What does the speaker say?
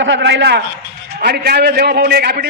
तसाच राहिला आणि त्यावेळेस देवाभाऊने एक.